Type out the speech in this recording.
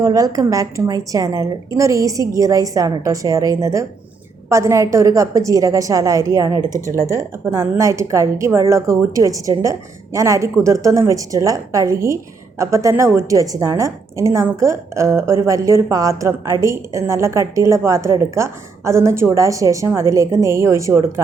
Welcome back to my channel. ഇന്നൊരു easy ghee rice ആണ് കേട്ടോ ഷെയർ ചെയ്യുന്നത്. അപ്പോൾ അതിനായിട്ട് ഒരു കപ്പ് ജീരകശാല അരിയാണ് എടുത്തിട്ടുള്ളത്. അപ്പോൾ നന്നായിട്ട് കഴുകി വെള്ളമൊക്കെ ഊറ്റി വെച്ചിട്ടുണ്ട്. ഞാൻ അരി കുതിർത്തൊന്നും വെച്ചിട്ടില്ല, കഴുകി അപ്പം തന്നെ ഊറ്റി വെച്ചതാണ്. ഇനി നമുക്ക് ഒരു വലിയൊരു പാത്രം, അടി നല്ല കട്ടിയുള്ള പാത്രം എടുക്കുക. അതൊന്ന് ചൂടായ ശേഷം അതിലേക്ക് നെയ്യ് ഒഴിച്ച് കൊടുക്കുക.